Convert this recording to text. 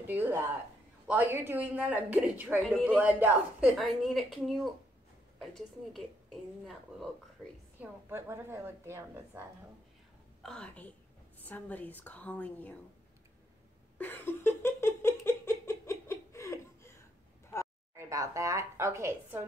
Do that. While you're doing that, I'm going to try to blend out this. I need it. Can you? I just need to get in that little crease. Here, what if I look down? Does that help? Oh, somebody's calling you. Sorry about that. Okay, so